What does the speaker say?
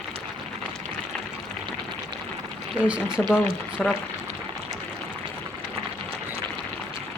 Guys, ang sabaw. Sarap.